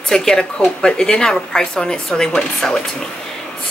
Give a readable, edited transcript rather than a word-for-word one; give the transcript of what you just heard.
To get a coat, but it didn't have a price on it, so they wouldn't sell it to me.